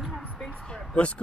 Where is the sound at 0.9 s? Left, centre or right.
Left.